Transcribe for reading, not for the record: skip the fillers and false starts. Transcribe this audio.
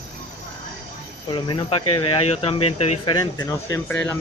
Por lo menos para que veáis otro ambiente diferente, no siempre el ambiente.